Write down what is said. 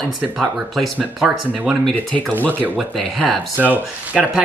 Instant Pot replacement parts, and they wanted me to take a look at what they have. So got a